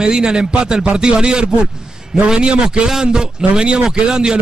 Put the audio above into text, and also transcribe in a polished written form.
Medina le empata el partido a Liverpool. Nos veníamos quedando y a